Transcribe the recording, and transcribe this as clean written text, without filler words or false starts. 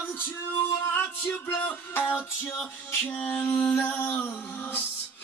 To watch you blow out your candles.